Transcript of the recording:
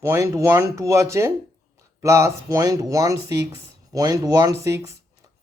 0.12 আছে, plus 0.16, 0.16।